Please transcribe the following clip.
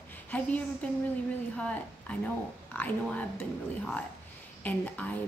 Have you ever been really, really hot? I know I've been really hot. And I